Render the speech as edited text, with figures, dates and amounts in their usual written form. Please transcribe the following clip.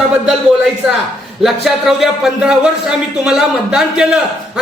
बद्दल बोलायचा. लक्षात राहू द्या, 15 वर्ष आम्ही तुम्हाला मतदान केलं.